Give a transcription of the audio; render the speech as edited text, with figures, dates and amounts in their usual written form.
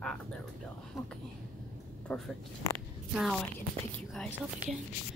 Ah, there we go. Okay. Perfect. Now I can pick you guys up again.